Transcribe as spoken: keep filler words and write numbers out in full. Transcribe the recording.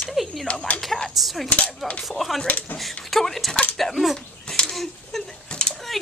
You know, my cats, because I have about four hundred, would go and attack them. And they